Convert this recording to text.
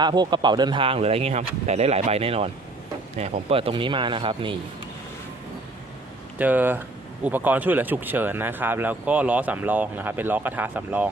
พวกกระเป๋าเดินทางหรืออะไรเงี้ยครับแต่ได้หลายใบแน่นอน เนี่ยผมเปิดตรงนี้มานะครับนี่ เจออุปกรณ์ช่วยเหลือฉุกเฉินนะครับ แล้วก็ล้อสำรองนะครับ เป็นล้อกระทะสำรอง